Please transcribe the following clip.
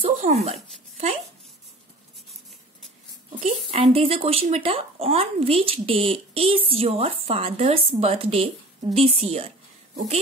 Homework. Fine. Okay, and there is a question beta, on which day is your father's birthday this year? Okay.